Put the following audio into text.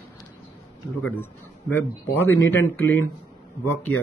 Look at this, मैं बहुत ही neat and clean work किया।